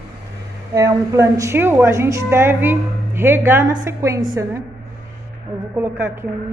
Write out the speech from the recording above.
É um plantio, a gente deve regar na sequência, né? Eu vou colocar aqui um.